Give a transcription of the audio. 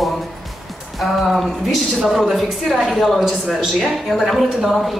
Više će zapravo da fiksira i delovaće svežije i onda ne morate da onako da